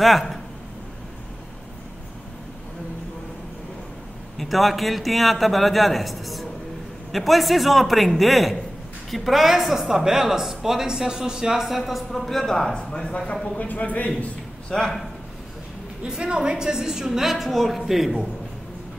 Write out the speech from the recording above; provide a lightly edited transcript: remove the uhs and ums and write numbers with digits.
Certo? Então aqui ele tem a tabela de arestas. Depois vocês vão aprender que para essas tabelas podem se associar certas propriedades, mas daqui a pouco a gente vai ver isso, certo? E finalmente existe o Network Table.